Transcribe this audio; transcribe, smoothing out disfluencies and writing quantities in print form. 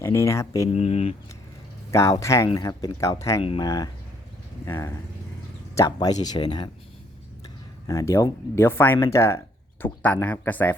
อันนี้นะครับเป็น กาวแท่งนะครับ เป็นกาวแท่งมา จับไว้เฉยๆนะครับ เดี๋ยวไฟมันจะถูกตัดนะครับ กระแส